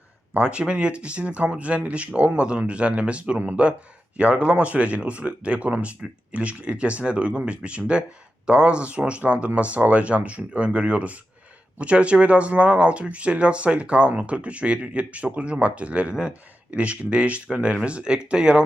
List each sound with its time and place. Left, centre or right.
0.3 s speech: right